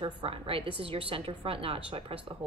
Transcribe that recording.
Front, right? This is your center front notch, so I press the whole